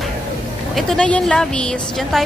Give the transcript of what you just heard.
Ito na yun, Lovies. Diyan tayo.